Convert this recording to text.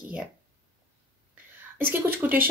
की है। इसकी कुछ कोटेशन।